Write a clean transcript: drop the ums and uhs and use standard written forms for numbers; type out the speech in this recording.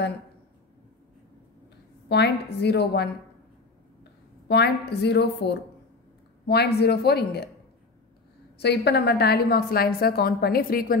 0.01, 0.04, 0.04 இங்கே. ஸோ இப்போ நம்ம டேலி மார்க்ஸ் லைன்ஸை கவுண்ட் பண்ணி ஃப்ரீக்வன்சி.